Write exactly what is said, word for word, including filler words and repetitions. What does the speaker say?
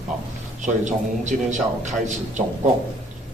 好，所以从今天下午开始，总共。